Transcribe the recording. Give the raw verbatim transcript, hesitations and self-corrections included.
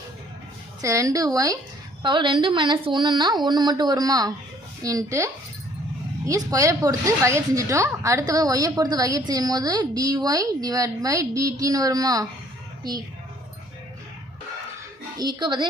சரி, ரெண்டு Y power ரெண்டு மைனஸ் ஒன்றுன்னா ஒன்று மட்டும் வருமா? இன்ட்டு இ ஸ்கொயரை பொறுத்து வகையீடு செஞ்சிட்டோம். அடுத்து வந்து ஒய்யை பொறுத்து வகையீடு செய்யும் போது dy divide by டிடின்னு வருமா? ஈக்குவல் வந்து.